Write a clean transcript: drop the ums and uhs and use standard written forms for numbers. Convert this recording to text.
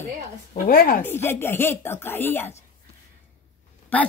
Ovejas. Dice viejito, caías.